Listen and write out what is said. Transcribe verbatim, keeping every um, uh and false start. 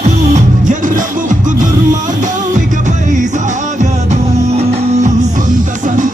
ఎర్ర బుక్కు దుర్మార్గం ఇకపై సాగదు. సొంత.